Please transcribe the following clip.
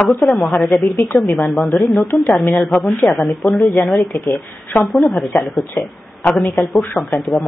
আগরতলা মহারাজা বীরবিক্রম বিমানবন্দরের নতুন টার্মিনাল ভবনটি আগামী 15 জানুয়ারি থেকে সম্পূর্ণভাবে চালু হচ্ছে। আগামীকাল পৌষ সংক্রান্তি বা।